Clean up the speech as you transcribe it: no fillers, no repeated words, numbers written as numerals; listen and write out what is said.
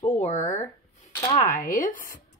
4, 5.